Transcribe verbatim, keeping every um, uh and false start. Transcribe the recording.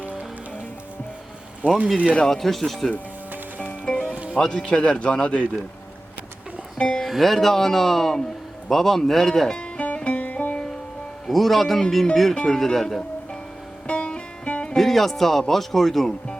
On bir yere ateş düştü. Acı keder cana değdi. Nerede anam, babam nerede? Uğradım bin bir türlü derde. Bir yastığa baş koydum.